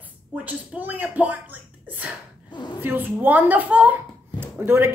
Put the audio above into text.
Which is pulling apart like this. Feels wonderful. We'll do it again.